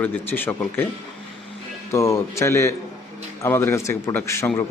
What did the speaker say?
দিচ্ছি সকলকে। তো চাইলে আমাদের কাছ থেকে প্রোডাক্ট সংগ্রহ।